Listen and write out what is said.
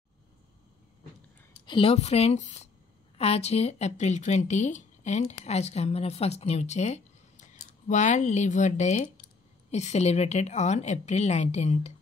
Hello friends, आज है अप्रैल 20 and आज का हमारा फर्स्ट न्यूज है World Liver Day is celebrated on April 19।